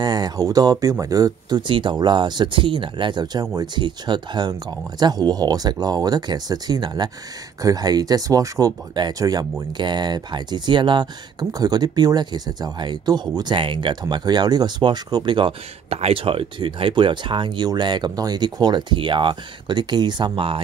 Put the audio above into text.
好多錶迷都知道啦，Certina 咧就將會撤出香港啊，真係好可惜咯。我覺得其實 Certina 咧，佢係即係 Swatch Group 最入門嘅牌子之一啦。咁佢嗰啲錶咧，其實就係都好正嘅，同埋佢有呢個 Swatch Group 呢個大財團喺背後撐腰咧，咁當然啲 quality 啊，嗰啲機芯啊。